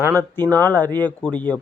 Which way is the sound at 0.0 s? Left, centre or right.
Centre.